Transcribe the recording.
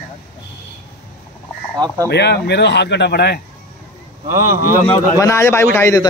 भैया मेरा हाथ कटा पड़ा है। हाँ, वरना आज भाई उठा ही देता।